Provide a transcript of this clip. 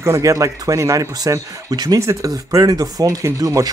Gonna get like 20-90%, which means that apparently the phone can do much